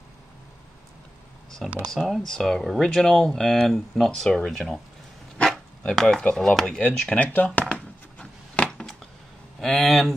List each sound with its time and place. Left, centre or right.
1.9 s speech: centre; by 7.6 s left
7.7 s a sound: centre
9.6 s speech: centre